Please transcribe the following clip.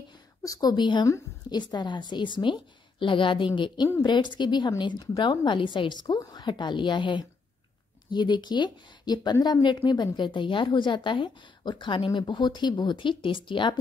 उसको भी हम इस तरह से इसमें लगा देंगे। इन ब्रेड्स के भी हमने ब्राउन वाली साइड्स को हटा लिया है। ये देखिए, ये 15 मिनट में बनकर तैयार हो जाता है और खाने में बहुत ही, बहुत ही टेस्टी। आप